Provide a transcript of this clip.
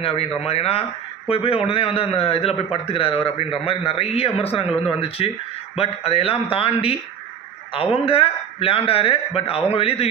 அப்படின்ற மாதிரி. ஏன்னா போய் போய் உடனே வந்து அந்த இதில் போய் படுத்துக்கிறார் அவர் அப்படின்ற மாதிரி நிறைய விமர்சனங்கள் வந்து வந்துச்சு. பட் அதையெல்லாம் தாண்டி அவங்க விளையாண்டாரு. பட் அவங்க வெளியே தூக்கி.